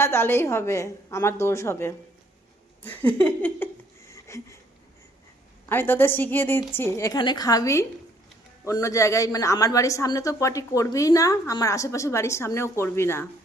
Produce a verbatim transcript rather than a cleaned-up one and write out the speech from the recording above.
তাহলেই হবে, আমার দোষ হবে। আমি তোদের শিখিয়ে দিচ্ছি, এখানে খাবি, অন্য জায়গায় মানে আমার বাড়ির সামনে তো পটি করবিই না, আমার আশেপাশে বাড়ির সামনেও করবি না।